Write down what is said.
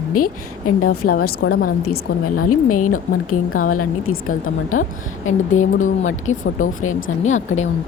And flowers కూడా మనం తీసుకొని వెళ్ళాలి. మెయిన్ మనకి ఏం కావాలన్నీ తీసుకెళ్తామంట. అండ్ దేవుడు మట్టుకి ఫోటో ఫ్రేమ్స్ అన్నీ అక్కడే ఉంటాయి.